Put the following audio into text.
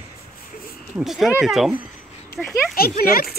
Je bent sterk, Ethan. Zeg je? Ik ben ook.